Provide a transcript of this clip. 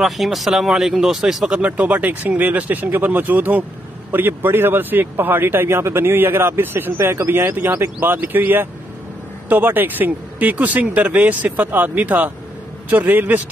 रहीम। अस्सलाम वालेकुम दोस्तों, इस वक्त मैं Toba take Singh railway station के ऊपर मौजूद हूँ और ये बड़ी ज़बरदस्ती एक पहाड़ी टाइप यहाँ पे बनी हुई है। अगर आप भी स्टेशन पे कभी आए तो यहाँ पे एक बात लिखी हुई है, टोबा टेक सिंह टीकू सिंह दरवेश सिफत आदमी था जो रेलवे।